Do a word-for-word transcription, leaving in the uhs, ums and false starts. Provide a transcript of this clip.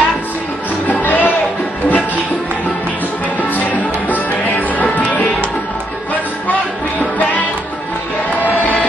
But you won't be back.